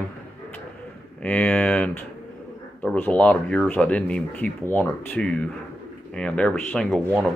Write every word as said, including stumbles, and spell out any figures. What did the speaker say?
And there was a lot of years I didn't even keep one or two, and every single one of